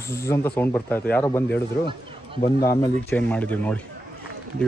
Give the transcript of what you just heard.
ಅಂತ ಸೌಂಡ್ ಬರ್ತಾಯಿತ್ತು. ಯಾರೋ ಬಂದು ಹೇಳಿದ್ರು, ಬಂದು ಆಮೇಲೆ ಈಗ ಚೇಂಜ್ ಮಾಡಿದ್ದೀವಿ ನೋಡಿ.